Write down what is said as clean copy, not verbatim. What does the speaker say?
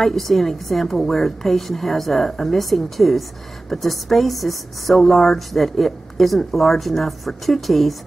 You see an example where the patient has a missing tooth, but the space is so large that it isn't large enough for two teeth.